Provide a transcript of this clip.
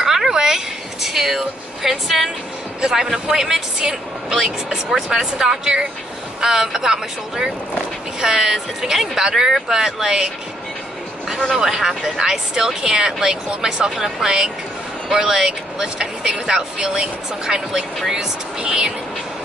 We're on our way to Princeton because I have an appointment to see a sports medicine doctor about my shoulder, because it's been getting better, but like I don't know what happened. I still can't like hold myself in a plank or like lift anything without feeling some kind of like bruised pain.